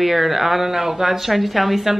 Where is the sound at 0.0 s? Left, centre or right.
Centre.